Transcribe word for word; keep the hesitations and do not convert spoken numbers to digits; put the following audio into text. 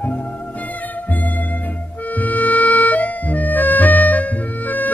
(no speech)